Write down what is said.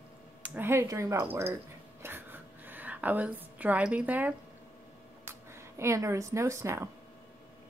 I had a dream about work. I was driving there and there was no snow.